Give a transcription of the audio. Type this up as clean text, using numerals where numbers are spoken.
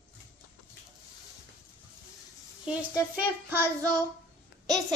Here's the fifth puzzle. It's